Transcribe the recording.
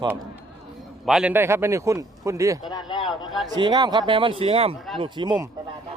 พร้อม บายเล่นได้ครับแม่นี่คุณดี สีงามครับแม่มันสีงาม ลูกสีมุม